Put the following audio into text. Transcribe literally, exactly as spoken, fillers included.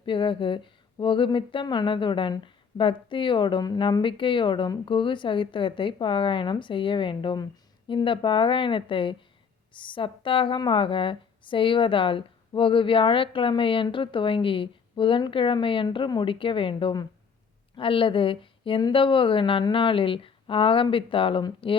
பிறகு ஒருமித்த மனதுடன் பக்தியோடும் நம்பிக்கையோடும் குரு சரித்திரத்தை பாராயணம் செய்ய வேண்டும். இந்த பாராயணத்தை சப்தாகமாக செய்வதால் ஒரு வியாழக்கிழமையன்று துவங்கி புதன்கிழமையன்று முடிக்க வேண்டும். அல்லது எந்த ஒரு நன்னாளில் ஆரம்பித்தாலும்.